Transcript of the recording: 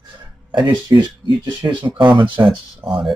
And you just use some common sense on it.